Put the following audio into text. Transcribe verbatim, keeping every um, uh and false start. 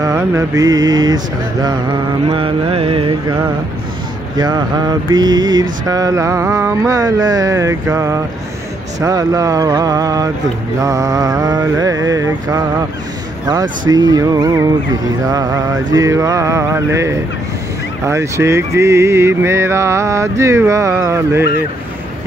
नबी सलाम अलैका, या हबीब सलाम अलैका, सलावतुल्लाह अलैका। आसियों की राज वाले, अर्श की मेराज वाले।